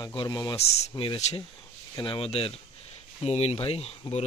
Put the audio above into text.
গরমা মাছ মেরেছে। এখানে আমাদের মুমিন ভাই বড়।